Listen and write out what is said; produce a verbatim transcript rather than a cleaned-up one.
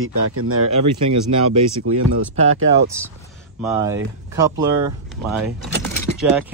Back in there. Everything is now basically in those pack outs. My coupler, my jack.